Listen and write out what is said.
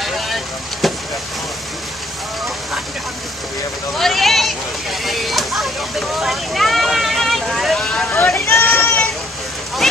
48. 49. 49.